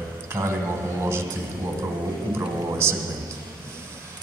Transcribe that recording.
kanimo uložiti upravo u ovaj segment.